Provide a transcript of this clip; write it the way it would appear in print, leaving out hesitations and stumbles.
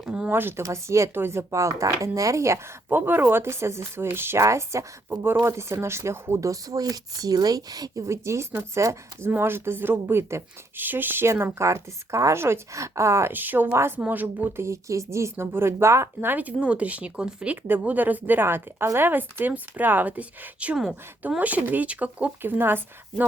Можете, у вас є той запал та енергія поборотися за своє щастя, поборотися на шляху до своїх цілей, і ви дійсно це зможете зробити. Що ще нам карти скажуть? Що у вас може бути якась дійсно боротьба, навіть внутрішній конфлікт, де буде роздирати, але ви з цим справитесь. Чому? Тому що двічка кубків в нас.